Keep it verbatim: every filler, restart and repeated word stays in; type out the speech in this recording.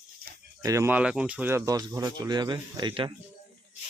এই যে মাল এখন সোজা দশ ঘোড়া চলে যাবে এইটা।